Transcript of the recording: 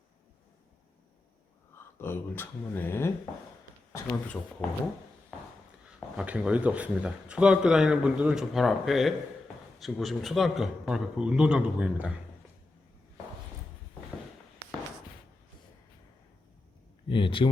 넓은 창문에 채광도 좋고 막힌 거 1도 없습니다. 초등학교 다니는 분들은 저 바로 앞에 지금 보시면 초등학교 바로 앞에 운동장도 보입니다. 예, 지금.